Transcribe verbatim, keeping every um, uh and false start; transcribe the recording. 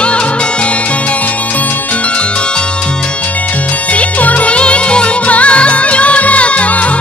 Si por mi culpa has llorado.